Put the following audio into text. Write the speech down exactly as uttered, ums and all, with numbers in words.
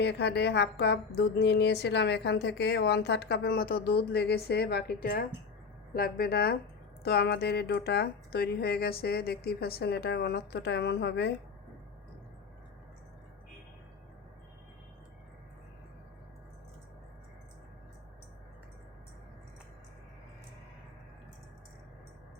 এখানে half cup দুধ নিয়ে নিয়েছিলাম, এখান থেকে ওয়ান থার্ড কাপের মতো দুধ লেগেছে, বাকিটা লাগবে না। তো আমাদের এই ডোটা তৈরি হয়ে গেছে, দেখতেই পাচ্ছেন এটার ঘনত্বটা এমন হবে।